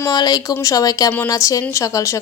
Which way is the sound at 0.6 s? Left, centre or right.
Left.